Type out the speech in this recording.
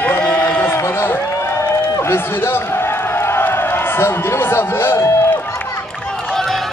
Дамы и господа, messieurs, dames, sevgili misafirler.